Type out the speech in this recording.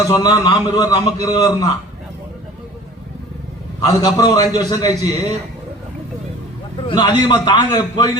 சொன்னா நாம் இருவர் நமக்கு இருவர்னா. அதுக்கப்புறம் ஒரு 5 வருஷம் கழிச்சு இன்னும் அதிகமா தாங்க போய்.